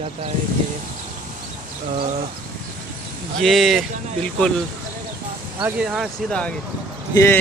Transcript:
जाता है कि ये बिल्कुल आगे, हाँ सीधा आगे। ये।